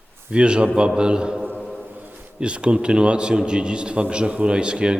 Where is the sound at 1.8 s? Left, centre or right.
Right.